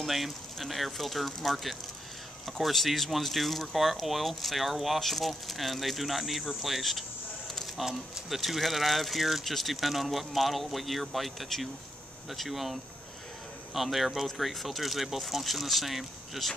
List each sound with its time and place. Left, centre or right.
0.0 s speech: centre
13.7 s speech: centre